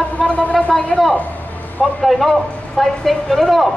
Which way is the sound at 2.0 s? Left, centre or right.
Centre.